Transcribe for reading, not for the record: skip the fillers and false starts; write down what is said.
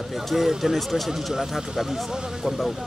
Pekee tena isitoshe jicho la tatu kabisa kwamba.